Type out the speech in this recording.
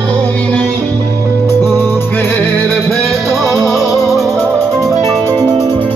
তুমি নেই বুকের ভেতর।